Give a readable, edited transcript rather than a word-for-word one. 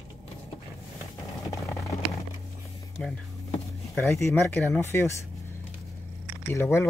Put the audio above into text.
Bueno, pero ahí te marca no fuse. Y lo vuelvo.